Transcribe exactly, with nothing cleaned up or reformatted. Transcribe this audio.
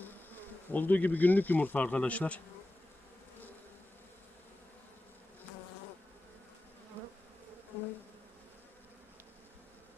Olduğu gibi günlük yumurta arkadaşlar.